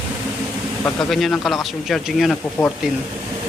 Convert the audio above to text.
Pagka ganyan ang kalakas yung charging niya, nagpo 14.